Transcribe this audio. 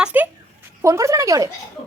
আসতে ফোন করেছিল নাকি ওরে?